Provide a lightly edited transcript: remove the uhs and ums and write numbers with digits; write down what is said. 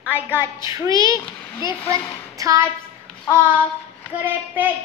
I got three different types of kerepek.